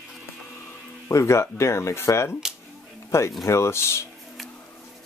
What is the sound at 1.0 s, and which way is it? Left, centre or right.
Speech, left.